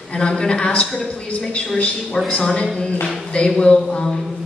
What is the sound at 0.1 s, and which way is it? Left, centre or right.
A man's voice, left.